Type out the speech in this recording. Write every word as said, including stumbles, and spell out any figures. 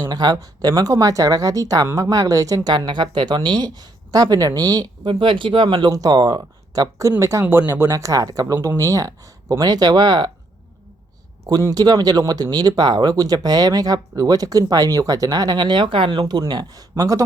นะครับ แต่มันก็มาจากราคาที่ต่ำมากๆเลยเช่นกันนะครับ แต่ตอนนี้ถ้าเป็นแบบนี้เพื่อนๆคิดว่ามันลงต่อกับขึ้นไปข้างบนเนี่ยบนอากาศกับลงตรงนี้อ่ะผมไม่แน่ใจว่า คุณคิดว่ามันจะลงมาถึงนี้หรือเปล่า แล้วคุณจะแพ้ไหมครับ หรือว่าจะขึ้นไปมีโอกาสชนะ ดังนั้นแล้วการลงทุนเนี่ยมันก็ต้อง